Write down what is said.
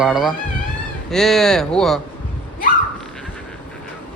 વાળવા એ હું.